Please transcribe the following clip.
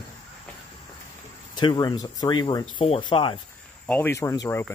2 rooms, 3 rooms, 4, 5. All these rooms are open.